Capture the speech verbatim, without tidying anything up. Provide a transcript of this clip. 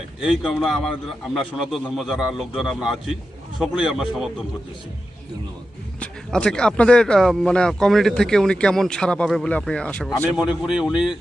এই কামনা আমাদের, আমরা সনাতন ধর্ম যারা লোকজন আমরা আছি, সকলেই আমরা সমর্থন করতেছি। ধন্যবাদ। আচ্ছা, আপনাদের আহ, মানে কমিউনিটি থেকে উনি কেমন ছাড়া পাবে বলে আপনি আশা করছেন? আমি মনে করি উনি।